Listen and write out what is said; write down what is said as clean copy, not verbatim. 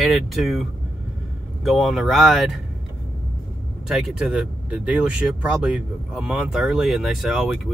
Headed to go on the ride, take it to the dealership probably a month early, and they say, oh, we